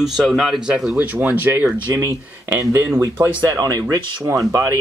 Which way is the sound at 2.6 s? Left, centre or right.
Right.